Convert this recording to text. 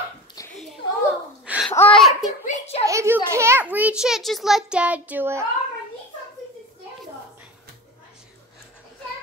Alright, if you can't reach it, just let Dad do it. Oh, my knees don't to stand up.